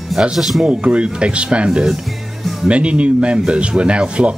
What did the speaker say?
As the small group expanded, many new members were now flocking.